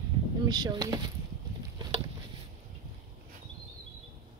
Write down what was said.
Let me show you.